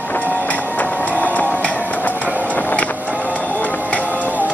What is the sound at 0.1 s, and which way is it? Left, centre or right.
Music, left.